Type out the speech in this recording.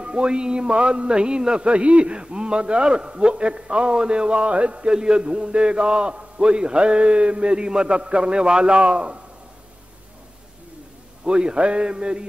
कोई ईमान नहीं न सही, मगर वो एक आने वाहिद के लिए ढूंढेगा, कोई है मेरी मदद करने वाला, कोई है मेरी।